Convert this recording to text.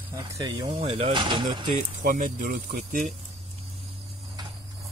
Un crayon et là je vais noter 3 mètres de l'autre côté.